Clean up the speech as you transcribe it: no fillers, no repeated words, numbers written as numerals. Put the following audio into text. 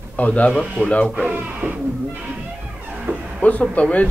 او دا به کولاو کړئ. اوس ورته وایي.